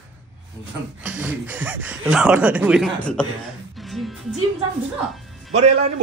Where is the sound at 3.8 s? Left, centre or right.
Centre.